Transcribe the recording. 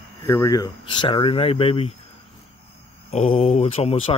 Here we go. Saturday night, baby. Oh, it's almost